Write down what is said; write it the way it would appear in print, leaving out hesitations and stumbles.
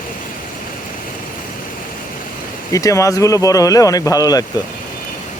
ইটে মাছগুলো বড় হলে অনেক ভালো লাগতো।